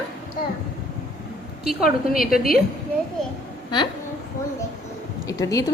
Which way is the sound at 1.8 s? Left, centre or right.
Left.